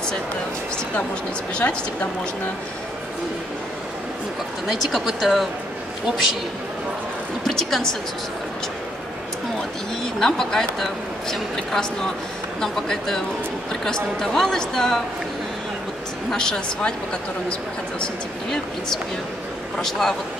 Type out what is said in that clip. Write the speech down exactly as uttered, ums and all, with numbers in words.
Это всегда можно избежать, всегда можно, ну, как-то найти какой-то общий, ну, прийти к консенсусу, короче. Вот. И нам пока это всем прекрасно, нам пока это прекрасно удавалось, да. И вот наша свадьба, которая у нас проходила в сентябре, в принципе, прошла вот.